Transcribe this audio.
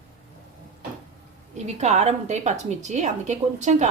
ఇవి కారం ఉంటాయి పచ్చిమిర్చి, అందుకే కొంచెం.